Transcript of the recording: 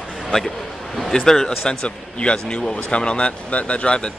Like, is there a sense of you guys knew what was coming on that drive, that